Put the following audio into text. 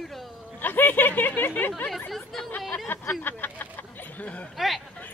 This is the way to do it. All right.